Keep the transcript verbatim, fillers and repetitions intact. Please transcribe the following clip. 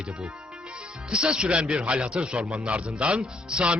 Bu. Kısa süren bir hal hatır sormanın ardından Sami